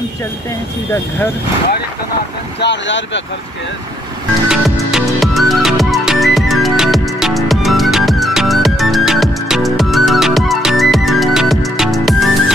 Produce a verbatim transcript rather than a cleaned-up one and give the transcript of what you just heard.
चलते हैं सीधा घर। गाड़ी टनाटन चार हजार रुपया खर्च के है।